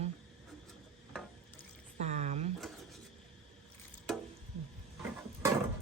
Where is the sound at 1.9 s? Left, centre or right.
Centre.